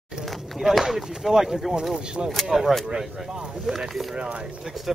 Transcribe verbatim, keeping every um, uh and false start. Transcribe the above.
Well, even if you feel like you're going really slow. Oh, right, right, right. But I didn't realize. Take a step.